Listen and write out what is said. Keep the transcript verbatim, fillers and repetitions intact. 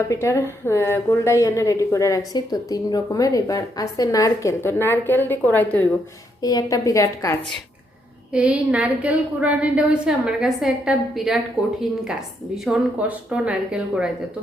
পিঠার গোলটাই এনে রেডি করে রাখছি। তো তিন রকমের। এবার আছে নারকেল, তো নারকেলটি কোড়াইতে হইব, এই একটা বিরাট কাজ। এই নারকেল কুড়ানিটা হয়েছে আমার কাছে একটা বিরাট কঠিন কাজ, ভীষণ কষ্ট নারকেল কুড়াইতে। তো।